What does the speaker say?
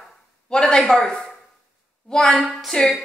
What are they both? 1, 2,